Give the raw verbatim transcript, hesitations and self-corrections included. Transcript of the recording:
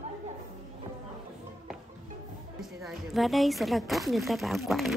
Và đây sẽ là cách người ta bảo quản.